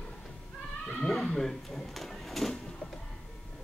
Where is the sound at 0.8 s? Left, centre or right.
Left.